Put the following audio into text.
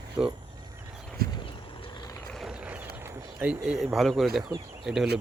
তো এই ভালো করে দেখুন, এটা হলো।